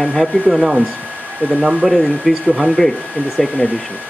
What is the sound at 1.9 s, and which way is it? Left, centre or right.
Speech, centre.